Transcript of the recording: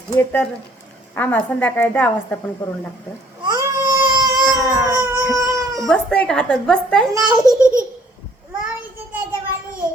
हे तर आम्हाला संध्याकाळी 10 वाजता पण करून लागतं. हा. बसतंय का हातात? बसतंय? नाही. माऊलीच्या त्याच्या.